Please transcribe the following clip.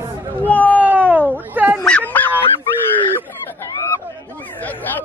Whoa! That nigga nasty!